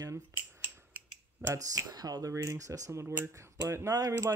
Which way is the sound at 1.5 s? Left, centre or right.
Right.